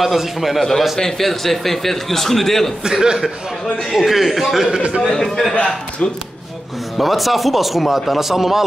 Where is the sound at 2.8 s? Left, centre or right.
Centre.